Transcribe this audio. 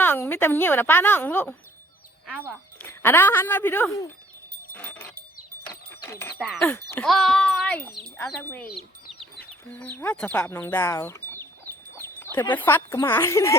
องมีแต่เหี่ยวนะป้าน้องลูก เอาบ่ อ่ะดาวหันมาพี่ดู เห็นตาโอ้ยเอาจังเลย สภาพน้องดาว เธอไปฟัดกับหมาที่ไหน